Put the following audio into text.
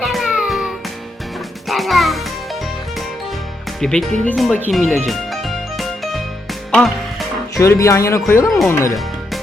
Bebekleri dizin bakayım Milacığım. Ah, şöyle bir yan yana koyalım mı onları?